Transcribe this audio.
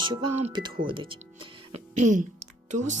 Що вам підходить. Туз.